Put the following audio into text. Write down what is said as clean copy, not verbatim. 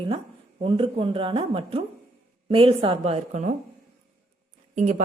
ஒன்றுக்கு ஒன்றான மற்றும் மேல் சார்பாக இருக்கணும். இங்கே.